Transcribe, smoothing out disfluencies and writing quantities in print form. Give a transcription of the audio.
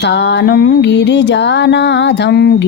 స్థానుం గిరిజానాథం.